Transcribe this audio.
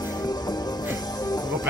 Go